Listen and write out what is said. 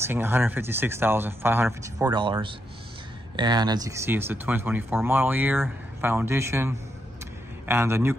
$156,554. And as you can see, it's a 2024 model year, final edition, and the new